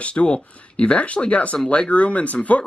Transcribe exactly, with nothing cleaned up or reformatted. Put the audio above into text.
Stool. You've actually got some leg room and some foot